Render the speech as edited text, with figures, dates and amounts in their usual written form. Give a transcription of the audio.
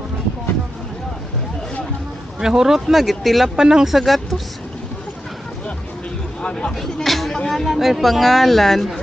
Nahurot na, gitila pa ng sagatos. Ay, pangalan.